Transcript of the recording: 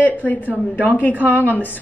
Played some Donkey Kong on the